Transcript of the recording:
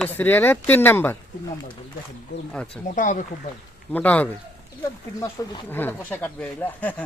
সিরিয়ালের 3 number. 3 number গরু দেখেন, গরু মোটা হবে খুব ভাই। মোটা হবে। এগুলা 3 মাস পর বিক্রি করলে কষায় কাটবে এগুলা।